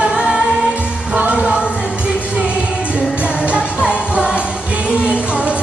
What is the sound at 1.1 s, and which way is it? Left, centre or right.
Music, right.